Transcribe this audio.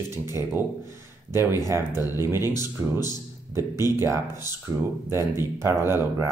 Shifting cable. There we have the limiting screws, the B-gap screw, then the parallelogram.